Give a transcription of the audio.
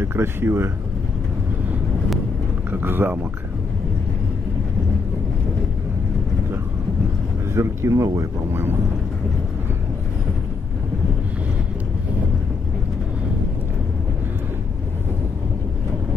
Красивые, как замок. Это озерки новые, по-моему.